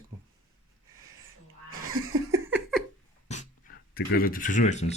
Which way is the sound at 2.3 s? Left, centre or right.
Centre.